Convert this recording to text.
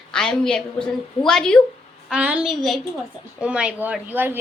I am VIP person. Who are you? I am a VIP person. Oh my God, you are.